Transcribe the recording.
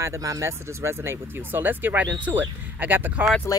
That my messages resonate with you. So let's get right into it. I got the cards laid.